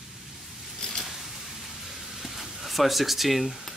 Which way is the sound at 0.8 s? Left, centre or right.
Centre.